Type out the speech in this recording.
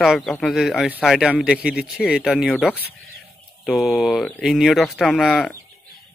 আপনাদের আমি সাইডে আমি দেখিয়ে দিচ্ছি, এটা নিওডক্স। তো এই নিওডক্সটা আমরা